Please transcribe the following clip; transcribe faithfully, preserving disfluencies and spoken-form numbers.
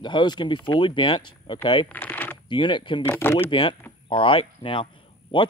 The hose can be fully bent, okay? The unit can be fully bent, all right? Now, what